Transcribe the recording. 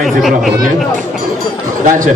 Прапор, ні? Дальше.